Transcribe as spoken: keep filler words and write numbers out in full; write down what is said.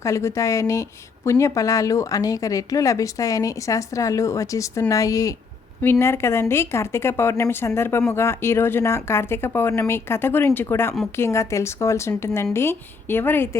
కలుగుతాయని, పుణ్యఫలాలు అనేక రెట్లు లభిస్తాయని శాస్త్రాలు వచిస్తున్నాయి. విన్నారు కదండి, కార్తీక పౌర్ణమి సందర్భముగా ఈ రోజున కార్తీక పౌర్ణమి కథ గురించి కూడా ముఖ్యంగా తెలుసుకోవాల్సి ఉంటుందండి. ఎవరైతే